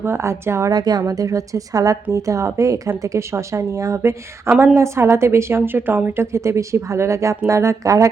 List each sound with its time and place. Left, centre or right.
0.0 s a woman's voice: right
0.7 s a woman's voice: right
4.5 s a woman's voice: right
6.3 s speech: right